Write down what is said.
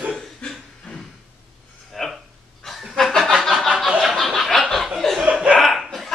Yep. Yep. Yeah.